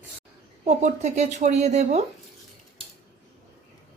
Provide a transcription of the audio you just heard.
ওপর থেকে ছড়িয়ে দেব।